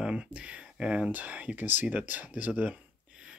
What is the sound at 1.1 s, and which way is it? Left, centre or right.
Speech, right.